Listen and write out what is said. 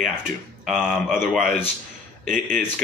have to. Otherwise, it's